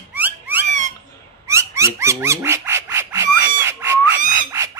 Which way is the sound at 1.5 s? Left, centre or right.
Centre.